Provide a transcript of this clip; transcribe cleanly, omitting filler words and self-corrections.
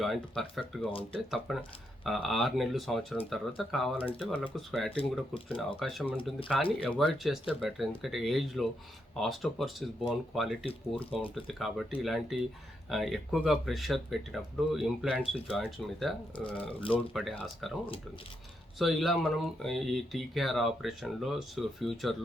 Joint పర్ఫెక్ట్గా ఉంటే తప్పని 6 నెలలు, సంవత్సరం తర్వాత కావాలంటే వాళ్ళకు స్క్వాటింగ్ కూడా కూర్చునే అవకాశం ఉంటుంది. కానీ అవాయిడ్ చేస్తే బెటర్. ఎందుకంటే ఏజ్లో osteoporosis, bone quality పూర్గా ఉంటుంది కాబట్టి ఇలాంటి ఎక్కువగా ప్రెషర్ పెట్టినప్పుడు ఇంప్లాంట్స్ జాయింట్స్ మీద లోడ్ పడే ఆస్కారం ఉంటుంది. సో ఇలా మనం ఈ టీకేఆర్ ఆపరేషన్లో ఫ్యూచర్లో.